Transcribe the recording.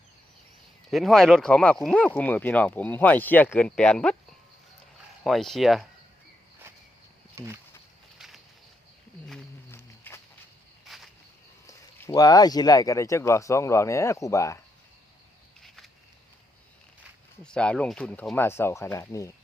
เห็นฮอยรถเขามาคู่มื้อคู่มื้อพี่น้องผม ฮอยเคลียร์เกินแปนเบิด ฮอยเคลียร์ ว้าย ขี้ไล่ก็ได้จักดอกสองดอกแหน่ครูบา อุตส่าห์ลงทุนเข้ามาเช้าขนาดนี้